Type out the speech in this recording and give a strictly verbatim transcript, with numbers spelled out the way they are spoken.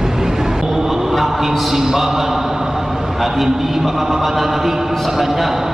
Ang aking simbahan at hindi makakapananaig sa kanya.